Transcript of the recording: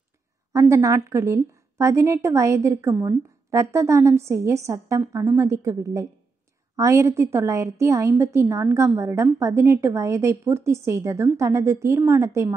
அந்த நாட்களில் 18 வயதிற்கு முன் இரத்த தானம் செய்ய சட்டம் அனுமதிக்கவில்லை. 1954ஆம் வருடம் 18 வயதை பூர்த்தி செய்ததும் தனது தீர்மானத்தை.